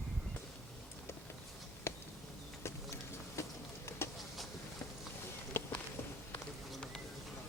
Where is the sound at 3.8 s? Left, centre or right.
Left.